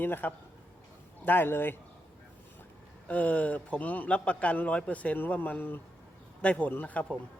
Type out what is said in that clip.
นี้นะครับ ได้เลย ผมรับประกัน100%ว่ามัน ได้ผลนะครับผม